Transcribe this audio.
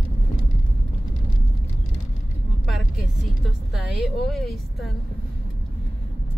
Un parquecito está ahí. Oh, ahí están.